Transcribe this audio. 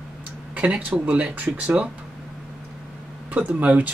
Connect all the electrics up, put the motor